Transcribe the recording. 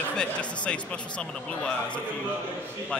Effect just to say special summon a Blue Eyes if you like.